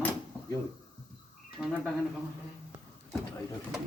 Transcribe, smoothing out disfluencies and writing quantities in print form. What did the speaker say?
Yo. Mangan tangan kamu.